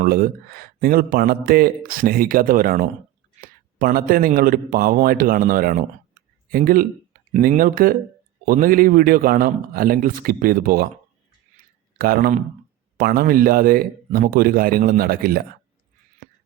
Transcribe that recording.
ഉള്ളത്, നിങ്ങൾ പണത്തെ സ്നേഹിക്കാത്തവരാണോ? പണത്തെ നിങ്ങളൊരു പാപമായിട്ട് കാണുന്നവരാണോ? എങ്കിൽ നിങ്ങൾക്ക് ഒന്നുകിൽ ഈ വീഡിയോ കാണാം, അല്ലെങ്കിൽ സ്കിപ്പ് ചെയ്ത് പോകാം. കാരണം പണമില്ലാതെ നമുക്കൊരു കാര്യങ്ങളും നടക്കില്ല.